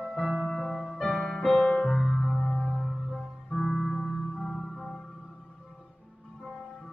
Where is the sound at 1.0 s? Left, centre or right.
Centre.